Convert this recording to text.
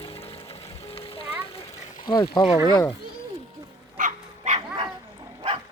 호랑이 봐봐, 뭐야.